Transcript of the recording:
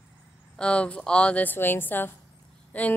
of all this rain stuff. And